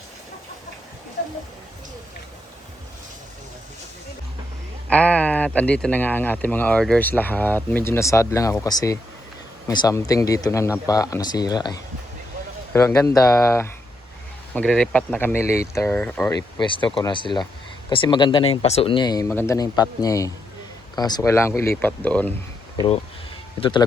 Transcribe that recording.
At andito na nga ang ating mga orders lahat. Medyo nasad lang ako kasi may something dito na nasira eh. Pero ang ganda. Magre-repot na kami later or ipwesto ko na sila. Kasi maganda na yung paso niya eh. Maganda na yung pot niya eh. Kaso kailangan ko ilipat doon. Pero ito talaga.